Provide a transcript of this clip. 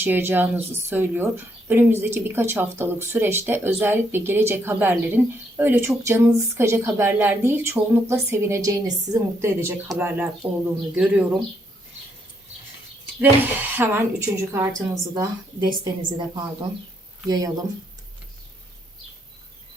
Yaşayacağınızı söylüyor. Önümüzdeki birkaç haftalık süreçte özellikle gelecek haberlerin öyle çok canınızı sıkacak haberler değil, çoğunlukla sevineceğiniz, sizi mutlu edecek haberler olduğunu görüyorum. Ve hemen üçüncü kartınızı da, destenizi de pardon, yayalım.